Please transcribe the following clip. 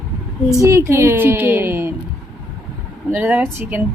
Chicken. বন্ধুরা দেখো chicken.